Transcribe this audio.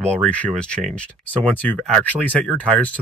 Wall ratio has changed. So once you've actually set your tires to